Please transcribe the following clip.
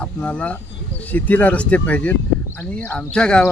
आपणाला शेतीला रस्ते पाहिजेत आणि आमच्या गावा.